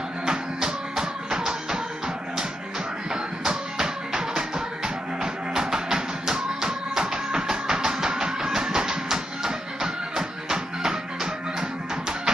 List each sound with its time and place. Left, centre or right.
0.3 s music: right
3.4 s music: right